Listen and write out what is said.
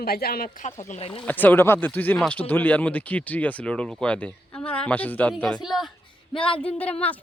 ভাই আমার খা তোমরা। আচ্ছা ওটা বাদ দে, তুই যে মাছটা ধরলি এর মধ্যে কি ট্রিক আছিল ওটা অল্প কয়া দে। আমার মাছে যদি হাত ধরে। ছিল মেলা দিন ধরে মাছ।